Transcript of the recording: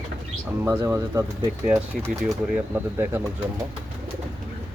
আমি মাঝে মাঝে তাদের দেখতে আসি, ভিডিও করি আপনাদের দেখানোর জন্য।